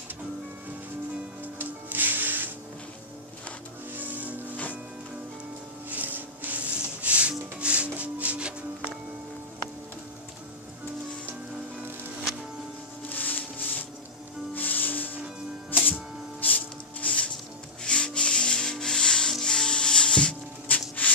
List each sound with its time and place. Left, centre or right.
1.4 s music: right
3.9 s music: right
5.9 s music: right
13.1 s music: left
16.3 s music: left
17.8 s rub: centre
20.7 s music: left